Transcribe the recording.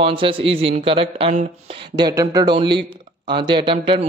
Responses is incorrect, and they attempted